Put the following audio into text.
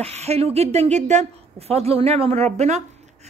حلو جدا جدا وفضل ونعمه من ربنا.